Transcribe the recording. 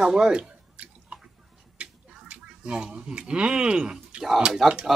Không ơi. Ngon. Trời đất ơi.